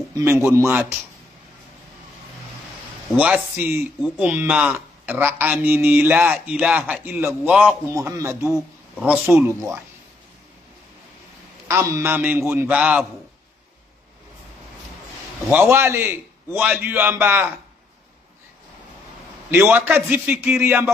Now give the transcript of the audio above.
Mengoni mwatru. Wasi uumma raamini la ilaha illa Allah Muhammadu Rasulullah. Amma mengoni pvapvo, pvwa wale walio amba de wakadzifikiri amba